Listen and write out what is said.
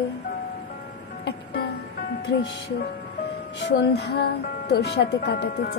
একটা গ্রীষ্মের সন্ধ্যা তোর সাথে কাটাতে।